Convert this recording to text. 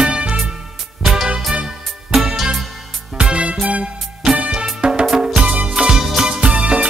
(no speech)